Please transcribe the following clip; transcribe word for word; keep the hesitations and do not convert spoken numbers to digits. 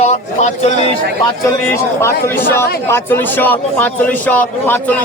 পাঁচচল্লিশ, পাঁচচল্লিশ, পাঁচচল্লিশশো, পাঁচচল্লিশশো, পাঁচচল্লিশশো, পাঁচচল্লিশ।